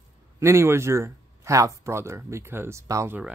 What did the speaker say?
Then he was your half-brother because Bowserette.